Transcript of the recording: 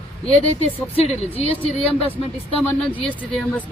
ఏదైతే సబ్సిడీలు, GST reimbursement ఇస్తామన్నా GST reimbursement.